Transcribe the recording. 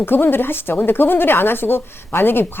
그분들이 하시죠. 근데 그분들이 안 하시고 만약에